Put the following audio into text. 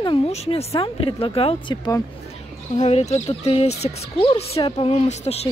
Муж мне сам предлагал, типа, он говорит, вот тут есть экскурсия, по-моему, 106.